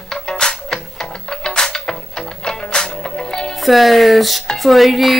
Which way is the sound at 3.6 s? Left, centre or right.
Centre.